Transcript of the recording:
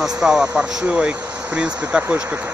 Стала паршивой, в принципе, такой же, как и